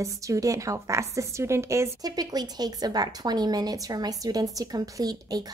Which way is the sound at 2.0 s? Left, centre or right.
Right.